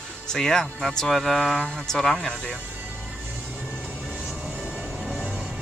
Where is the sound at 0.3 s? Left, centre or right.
Centre.